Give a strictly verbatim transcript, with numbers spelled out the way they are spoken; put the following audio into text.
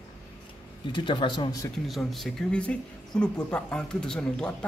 De toute façon, c'est une zone sécurisée. Vous ne pouvez pas entrer dans un endroit.